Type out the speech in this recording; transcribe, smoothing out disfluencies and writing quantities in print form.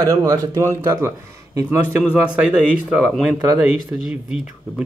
Lá, já tem uma ligada lá. Então nós temos uma saída extra lá, uma entrada extra de vídeo.